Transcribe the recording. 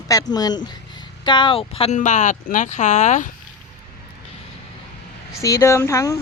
89,000 บาทนะคะ สีเดิมทั้ง